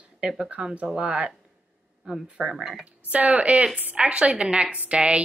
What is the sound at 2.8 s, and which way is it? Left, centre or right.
A woman's voice, right.